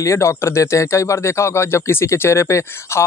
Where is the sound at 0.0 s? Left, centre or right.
Left.